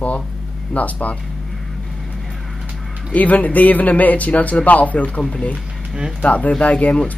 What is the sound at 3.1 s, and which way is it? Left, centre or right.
Speech, left.